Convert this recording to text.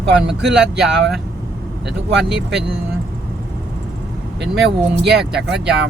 ก่อนมันขึ้นลาดยาวนะ แต่ทุกวันนี้เป็นแม่วงแยกจากลาดยาว